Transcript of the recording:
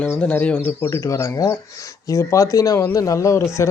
வந்து நிறைய வந்து போட்டுட்டு வராங்க. இது பார்த்தீங்கன்னா வந்து நல்ல ஒரு.